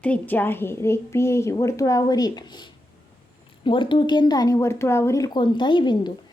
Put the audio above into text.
त्रिज्या आहे. रेख PA ही वर्तुळावरील वर्तुळ केंद्र आणि वर्तुळावरील कोणताही बिंदू.